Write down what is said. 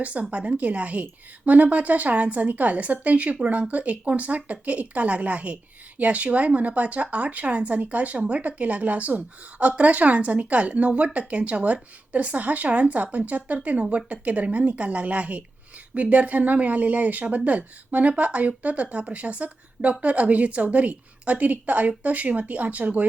संपादन केलं आहे. मनपाच्या शाळांचा निकाल 87.59% इतका लागला आहे. याशिवाय मनपाच्या 8 शाळांचा निकाल 100% लागला असून 11 शाळांचा निकाल 90 टक्क्यांच्या वर, तर 6 शाळांचा 75 ते 90% दरम्यान निकाल लागला आहे. विद्यार्थ्यांना मिळालेल्या यशाबद्दल मनपा आयुक्त तथा प्रशासक डॉक्टर अभिजित चौधरी, अतिरिक्त आयुक्त श्रीमती आंचल गोयल.